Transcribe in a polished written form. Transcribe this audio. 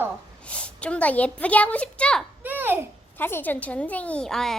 좀 더 예쁘게 하고 싶죠? 네. 사실 전 전생이.